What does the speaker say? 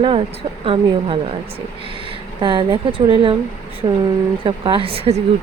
আছো, আমিও ভালো আছি। তা দেখো চলে এলাম সব কাজ টাজ।